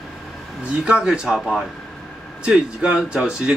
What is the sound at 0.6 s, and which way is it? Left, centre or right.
Speech, centre.